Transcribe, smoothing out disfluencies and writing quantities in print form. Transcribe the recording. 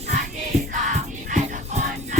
ที่ต่างมีใครสักคน